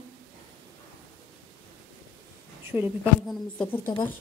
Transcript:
Şöyle bir balkonumuz da burada var.